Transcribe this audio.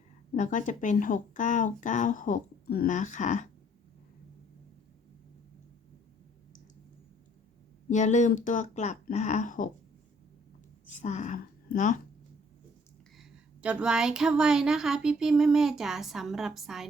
แล้วก็จะเป็น 6996 นะคะ อย่าลืมตัวกลับนะคะ 6 3 เนาะ จดไว้แคปไว้นะคะ พี่ๆแม่ๆจ๋าสำหรับสาย